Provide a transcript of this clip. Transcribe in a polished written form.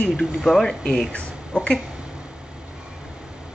E to the power x, okay.